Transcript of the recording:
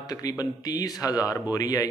तकरीबन 30,000 बोरी आई।